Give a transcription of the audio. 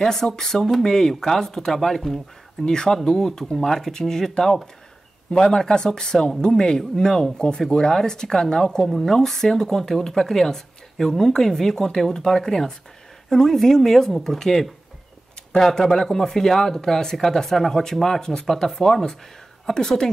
Essa opção do meio, caso tu trabalhe com nicho adulto, com marketing digital, vai marcar essa opção do meio. Não, configurar este canal como não sendo conteúdo para criança. Eu nunca envio conteúdo para criança. Eu não envio mesmo, porque para trabalhar como afiliado, para se cadastrar na Hotmart, nas plataformas, a pessoa tem